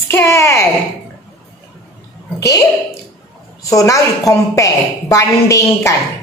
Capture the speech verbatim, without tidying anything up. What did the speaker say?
Scared. Okay. So now you compare, bandingkan.